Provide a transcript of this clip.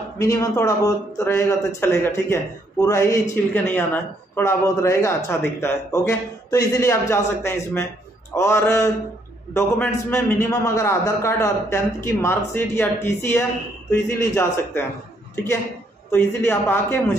Minimum थोड़ा बहुत रहेगा तो चलेगा, ठीक है, पूरा ही छील के नहीं आना है, थोड़ा बहुत रहेगा अच्छा दिखता है। ओके, तो इजीली आप जा सकते हैं इसमें। और डॉक्यूमेंट्स में मिनिमम अगर आधार कार्ड और 10th की मार्कशीट या TC है तो इजीली जा सकते हैं, ठीक है। तो इजीली आप आके मुझे।